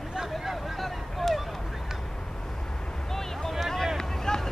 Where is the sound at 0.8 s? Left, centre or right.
Centre.